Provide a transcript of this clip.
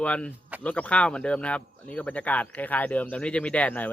วนรถกับข้าวเหมือนเดิมนะครับ อันนี้ก็บรรยากาศคล้ายๆเดิมแต่วันนี้จะมีแดดหน่อย